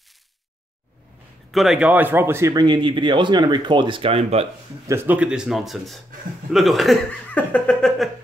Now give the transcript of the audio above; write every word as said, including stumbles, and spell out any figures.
Good day guys, Rob was here bringing you a new video. I wasn't going to record this game, but just look at this nonsense. Look at